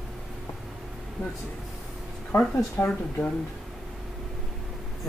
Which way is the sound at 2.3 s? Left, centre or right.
Left.